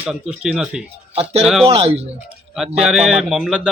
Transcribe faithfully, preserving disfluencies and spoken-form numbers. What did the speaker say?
સંતુષ્ટિ નથી. અત્યારે કોણ આવ્યું છે? અત્યારે મામલતદાર.